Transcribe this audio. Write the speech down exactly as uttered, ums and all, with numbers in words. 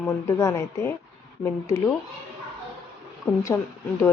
ముందుగానైతే మెంతులు కొంచెం.